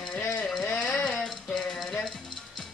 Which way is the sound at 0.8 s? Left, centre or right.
Left.